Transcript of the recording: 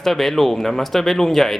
Master Bedroom นะ Master Bedroom ใหญ่